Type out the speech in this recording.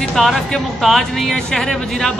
तारुफ़ के मुहताज नहीं है। शहर वज़ीराबाद।